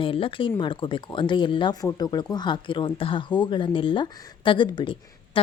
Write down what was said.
ಎಲ್ಲ ಕ್ಲೀನ್ ಮಾಡ್ಕೋಬೇಕು. ಅಂದರೆ ಎಲ್ಲ ಫೋಟೋಗಳಿಗೂ ಹಾಕಿರುವಂತಹ ಹೂಗಳನ್ನೆಲ್ಲ ತೆಗೆದುಬಿಡಿ.